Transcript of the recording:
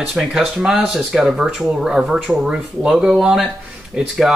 It's been customized. It's got our VirtualRoof logo on it. It's got